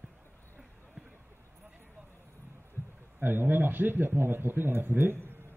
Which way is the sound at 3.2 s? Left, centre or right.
Right.